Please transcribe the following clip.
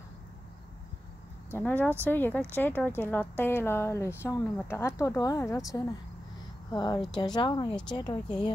Cov no zaub txhwb ces koj tseb rau ces los tes los lwm xyoo nws mam rov qab tuaj dua zaub txhwb na. Cov zaub no ces tseb rau ces yog.